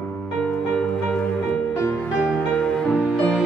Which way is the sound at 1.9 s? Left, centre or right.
Left.